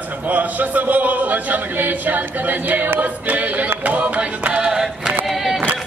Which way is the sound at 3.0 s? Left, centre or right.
Right.